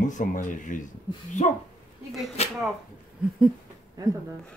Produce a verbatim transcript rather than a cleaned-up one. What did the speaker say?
Смысл моей жизни. Все. Игорь, ты прав. Это да.